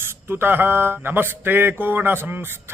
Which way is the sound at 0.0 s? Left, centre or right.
Right.